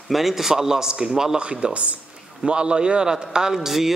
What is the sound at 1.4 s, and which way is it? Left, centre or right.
Speech, right.